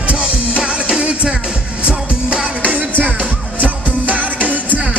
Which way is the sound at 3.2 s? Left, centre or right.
Right.